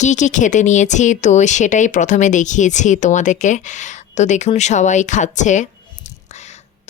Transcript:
কি কি খেতে নিয়েছি তো সেটাই প্রথমে দেখিয়েছি তোমাদেরকে। তো দেখুন সবাই খাচ্ছে।